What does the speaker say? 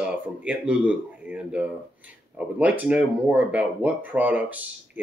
From Aunt Lulu, and I would like to know more about what products